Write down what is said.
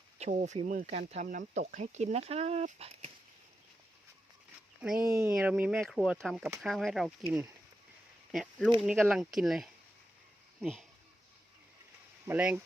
โชว์ฝีมือการทำน้ำตกให้กินนะครับ นี่เรามีแม่ครัวทำกับข้าวให้เรากิน เนี่ย ลูกนี้กำลังกินเลย นี่ แมลง